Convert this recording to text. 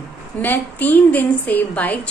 मैं 3 दिन से बाइक।